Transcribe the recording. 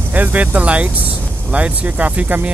is with the lights. Lights की काफ़ी कमी।